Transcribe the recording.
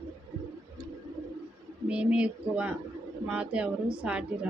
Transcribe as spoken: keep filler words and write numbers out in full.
మేమే ఎక్కువ, మాతో ఎవరూ సాటిరారు.